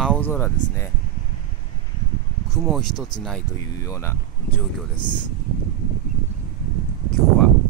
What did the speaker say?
青空ですね。雲一つないというような状況です。今日は。